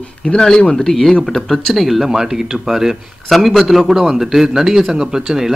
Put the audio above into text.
இதனாலேயே வந்துட்டு ஏகப்பட்ட பிரச்சனைகள்ல மாட்டிக்கிட்டு இருப்பாரு. சமீபத்தில் கூட வந்துட்டு நடிகர் சங்க பிரச்சனையில